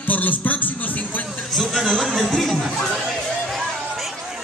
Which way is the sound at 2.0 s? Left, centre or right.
Centre.